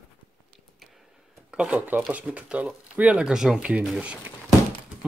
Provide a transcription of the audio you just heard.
Katsotaanpas mitä täällä on. Vieläkö se on kiinni jossakin?